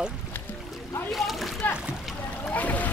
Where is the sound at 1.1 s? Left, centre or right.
Centre.